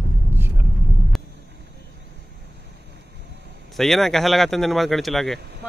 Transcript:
सही है ना? कैसा लगा इतने दिन बाद गाड़ी चला के?